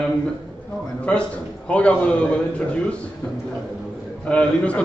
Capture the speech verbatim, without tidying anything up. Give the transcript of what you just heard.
Um, first, Holger will, will introduce uh, Linux.